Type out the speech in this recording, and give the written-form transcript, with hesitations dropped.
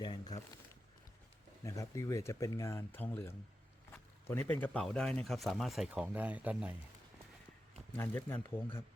แดงครับ นะครับรีเวทจะเป็นงานทองเหลือง ตัวนี้เป็นกระเป๋าได้นะครับ สามารถใส่ของได้ด้านใน งานเย็บงานโพ้งครับ